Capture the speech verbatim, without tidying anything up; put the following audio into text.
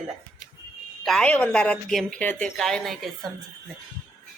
काय अंधारात गेम खेळते काय नाही, काही समजत नाही.